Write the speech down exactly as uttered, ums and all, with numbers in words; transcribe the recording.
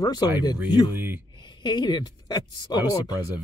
I Song we did. You really hated that song. I was surprised that.